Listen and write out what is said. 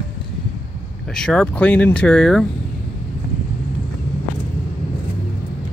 A sharp, clean interior.